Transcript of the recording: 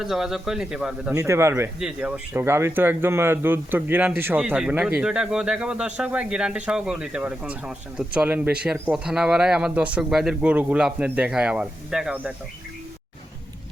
যোগাযোগ করে নিতে পারবে দর্শক। নিতে পারবে। জি জি অবশ্যই। তো গাভী তো একদম দুধ তো গ্যারান্টি সহ থাকবে নাকি? দুইটা গো দেখাবো দর্শক ভাই, গ্যারান্টি সহ গো নিতে পারে, কোনো সমস্যা নেই। তো চলেন বেশি আর কথা না বাড়ায় আমার দর্শক ভাইদের গরুগুলো আপনার দেখায় আবার। দেখাও দেখাও।